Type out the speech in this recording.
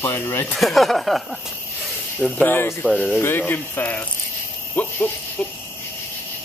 Spider right there. Impala spider, there you go. Big and fast. Whoop, whoop, whoop.